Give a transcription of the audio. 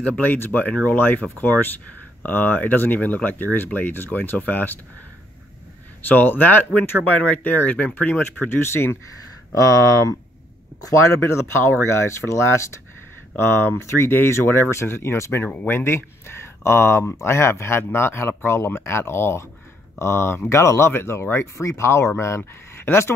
The blades, but in real life, of course, it doesn't even look like there is blades. It's going so fast. So that wind turbine right there has been pretty much producing quite a bit of the power, guys, for the last 3 days or whatever since, you know, it's been windy. I have not had a problem at all. Gotta love it though, right? Free power, man. And that's the